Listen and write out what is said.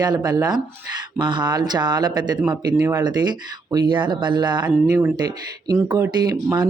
ఉయ్యాల బల్ల. మా హాల్ చాలా పెద్దది, మా పిన్ని వాళ్ళది. ఉయ్యాల బల్ల అన్నీ ఉంటాయి. ఇంకోటి.